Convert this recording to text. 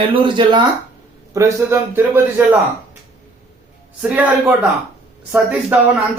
నెల్లూరు జిల్లా, ప్రస్తుతం తిరుపతి జిల్లా శ్రీహరికోట సతీష్ ధావన్.